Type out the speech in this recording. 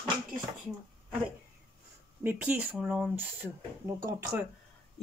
Une question. Ah ouais. Mes pieds sont là en dessous. Donc entre.